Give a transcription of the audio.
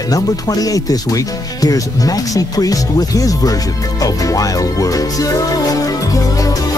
Number 28 this week, here's Maxi Priest with his version of Wild World.